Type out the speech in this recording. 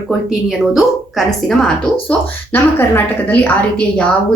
ಪಡ್ಕೊಳ್ತೀನಿ ಅನ್ನೋದು ಕನಸಿನ ಮಾತು. ಸೊ ನಮ್ಮ ಕರ್ನಾಟಕದಲ್ಲಿ ಆ ರೀತಿಯ ಯಾವುದೇ.